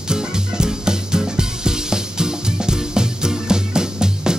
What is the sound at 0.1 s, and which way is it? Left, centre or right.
Music, right.